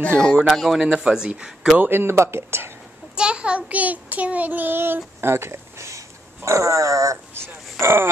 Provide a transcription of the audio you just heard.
No, we're not going in the fuzzy. Go in the bucket. Okay.